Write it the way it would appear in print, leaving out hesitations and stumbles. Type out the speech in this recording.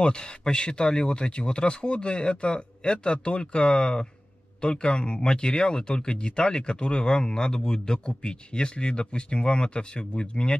Вот, посчитали вот эти вот расходы. Это только материалы, только детали, которые вам надо будет докупить. Если, допустим, вам это все будет менять.